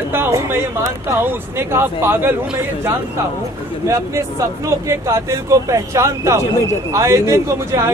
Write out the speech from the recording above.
हूँ मैं ये मानता हूँ, उसने कहा पागल हूँ मैं ये जानता हूँ, मैं अपने सपनों के कातिल को पहचानता हूँ। आए दिन वो मुझे।